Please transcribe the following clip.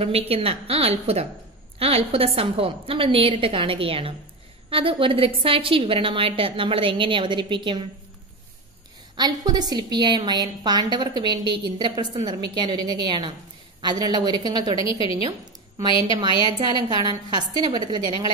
നിർമ്മിക്കുന്ന ആ അത്ഭുത സംഭവം നമ്മൾ നേരിട്ട് കാണുകയാണ്. അത് ഒരു ദൃക്സാക്ഷി വിവരണമായിട്ട് നമ്മളത് എങ്ങനെ അവതരിപ്പിക്കും? അത്ഭുത ശില്പിയായ മയൻ പാണ്ഡവർക്ക് വേണ്ടി ഇന്ദ്രപ്രസ്ഥം നിർമ്മിക്കാൻ ഒരുങ്ങുകയാണ്. അതിനുള്ള ഒരുക്കങ്ങൾ തുടങ്ങിക്കഴിഞ്ഞു. മയന്റെ മായാജാലം കാണാൻ ഹസ്തിനപുരത്തിലെ ജനങ്ങളെ